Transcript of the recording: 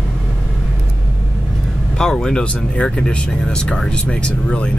Power windows and air conditioning in this car just makes it really